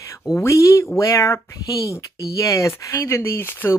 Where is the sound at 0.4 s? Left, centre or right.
Left.